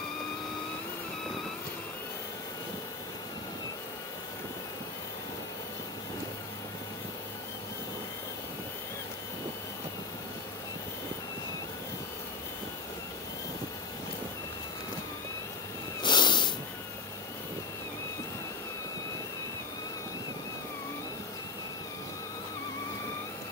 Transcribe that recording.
(no speech)